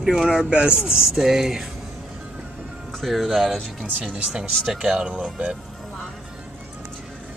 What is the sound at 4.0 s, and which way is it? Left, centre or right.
Speech, centre.